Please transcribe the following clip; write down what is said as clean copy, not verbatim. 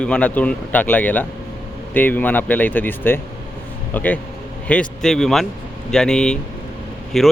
विमानातून टाकला गेला. ते विमान आपल्याला इथं दिसतंय. ओके, हेच ते विमान ज्यांनी.